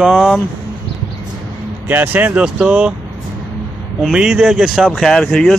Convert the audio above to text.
कैसे हैं दोस्तों? उम्मीद है कि सब खैर खैरियत।